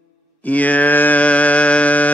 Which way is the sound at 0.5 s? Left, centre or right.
Left.